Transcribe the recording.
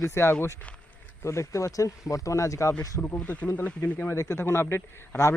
30শে August. তো দেখতে পাচ্ছেন বর্তমানে আজকে আপডেট শুরু করবো। তো চলুন তাহলে পিছনে ক্যামেরা দেখতে থাকুন আপডেট। আর আপডেট।